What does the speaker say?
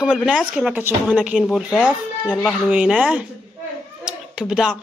البنات كما كتشوفوا هنا كاين بولفاف، يلاه لويناه كبده.